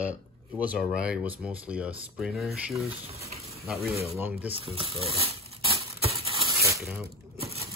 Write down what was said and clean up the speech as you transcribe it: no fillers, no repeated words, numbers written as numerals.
It was alright. It was mostly a sprinter shoes. Not really a long distance, but check it out.